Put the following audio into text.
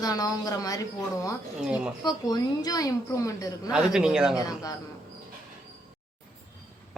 தானோங்கிற மாதிரி போடுவோம். இப்போ கொஞ்சம் இம்ப்ரூவ்மெண்ட் இருக்குன்னா அதுக்கு நீங்கள் தான் காரணம்.